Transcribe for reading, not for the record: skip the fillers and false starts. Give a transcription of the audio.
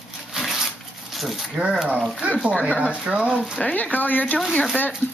Good girl. Good boy, Astro. There you go. You're doing your bit.